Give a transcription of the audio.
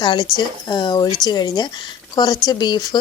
താളിച്ച് ഒഴിച്ച് കഴിഞ്ഞ് കുറച്ച് ബീഫ്.